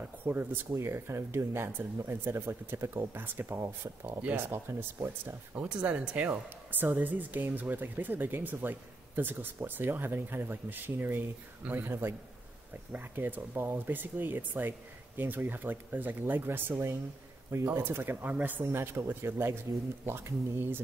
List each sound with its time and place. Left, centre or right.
0.0 s speech: right
5.6 s speech: centre; by 20.8 s right